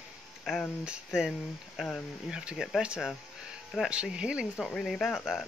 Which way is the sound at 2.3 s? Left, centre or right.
Centre.